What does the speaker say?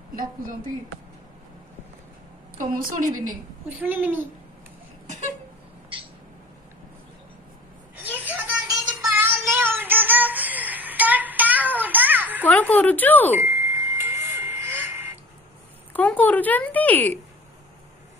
ଡାକୁଛନ୍ତି। ମୁଁ ଶୁଣିବିନି। ମୁଁ ଶୁଣିବିନି। କଣ କରୁଛୁ? କଣ କରୁଛୁ ଏମିତି?